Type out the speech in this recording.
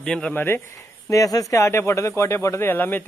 அப்படின்ற மாதிரி இந்த எஸ்எஸ்கே ஆட்டையை போட்டது கோட்டையை போட்டது எல்லாமே.